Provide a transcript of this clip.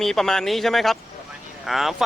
มีประมาณนี้ใช่ไหมครับ ประมาณนี้